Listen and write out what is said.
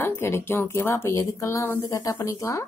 கிடைக்கும். ஓகேவா? அப்போ எதுக்கெல்லாம் வந்து கரெக்டாக பண்ணிக்கலாம்?